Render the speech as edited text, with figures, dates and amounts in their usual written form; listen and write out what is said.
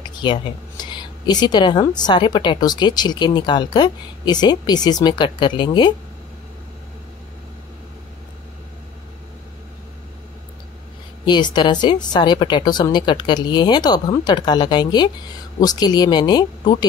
किया है। इसी तरह हम सारे पोटैटोज़ के छिलके निकालकर इसे पीसेस में कट कर लेंगे। ये इस तरह से सारे पोटैटोस हमने कट कर लिए हैं। तो अब हम तड़का लगाएंगे। उसके लिए मैंने 2